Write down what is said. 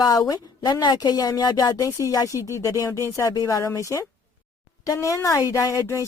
ပါဝင်လက်နက်ခဲယမ်းအများပြားသိမ်းဆည်းရရှိသည့်သတင်းကိုတင်ဆက်ပေးပါတော့မယ်ရှင်။တနင်္သာရီတိုင်းအတွင်း။